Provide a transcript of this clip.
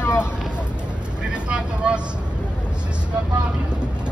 Привітати вас зі святами.